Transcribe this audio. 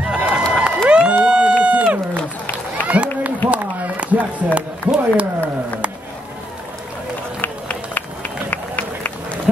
The wide receivers, number 85, Jackson Boyer.